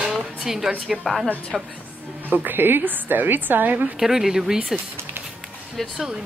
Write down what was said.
Til en Dolce Gabbana top. Okay, story time. Kan du egentlig lide Reese's? Lidt sød i.